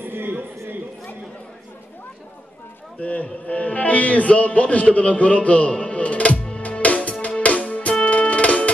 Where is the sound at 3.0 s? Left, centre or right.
Left.